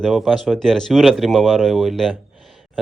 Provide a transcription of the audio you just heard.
હવે પાછો અત્યારે શિવરાત્રિમાં વારો આવ્યો એટલે.